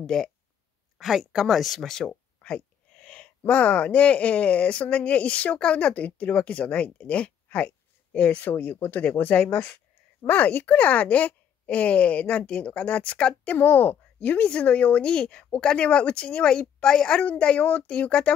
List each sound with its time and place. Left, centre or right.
0.0 s speech: centre
0.9 s speech: centre
2.0 s speech: left
13.6 s speech: left; by 17.2 s centre
17.2 s speech: left